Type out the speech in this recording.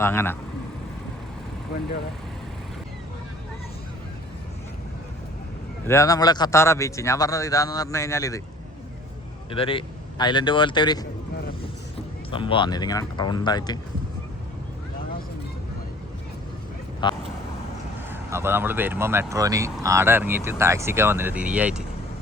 അങ്ങനെ. ഇതാണ് നമ്മളെ കത്താറ ബീച്ച്. ഞാൻ പറഞ്ഞത് ഇതാന്ന് പറഞ്ഞു കഴിഞ്ഞാൽ ഇതൊരു ഐലൻഡ് പോലത്തെ ഒരു സംഭവമാണ്. ഇതിങ്ങനെ റൗണ്ടായിട്ട്. അപ്പോൾ നമ്മൾ വരുമ്പോൾ മെട്രോന് ആടെ ഇറങ്ങിയിട്ട് ടാക്സിക്കാണ് വന്നിട്ട് തിരിയായിട്ട്.